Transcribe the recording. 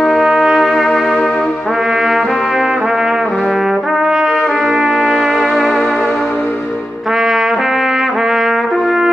(no speech)